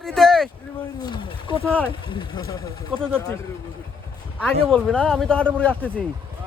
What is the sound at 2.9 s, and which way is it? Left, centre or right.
Speech, centre.